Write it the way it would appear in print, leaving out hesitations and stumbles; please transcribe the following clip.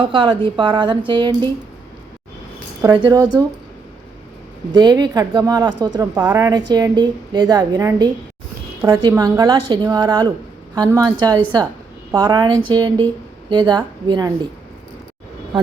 రాహుకాల దీపారాధన చేయండి. ప్రతిరోజు దేవి ఖడ్గమాల స్తోత్రం పారాయణ చేయండి లేదా వినండి. ప్రతి మంగళ శనివారాలు హనుమాన్ చాలీసా పారాయణం చేయండి లేదా వినండి.